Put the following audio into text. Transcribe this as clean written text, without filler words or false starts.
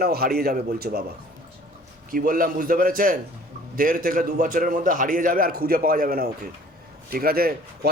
ও হারিয়ে যাবে বলছে বাবা। কি বললাম বুঝতে পেরেছেন? 1.5 থেকে 2 বছরের মধ্যে হারিয়ে যাবে, আর খুঁজে পাওয়া যাবে না ওকে, ঠিক আছে?